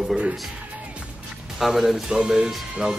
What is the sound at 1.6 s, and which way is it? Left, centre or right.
Speech, centre.